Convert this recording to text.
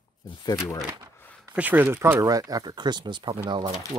in February. I figured it was probably right after Christmas, probably not a lot